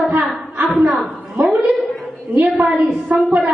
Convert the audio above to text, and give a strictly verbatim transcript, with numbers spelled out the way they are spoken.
तथा आफ्ना मौलिक नेपाली सम्पदा।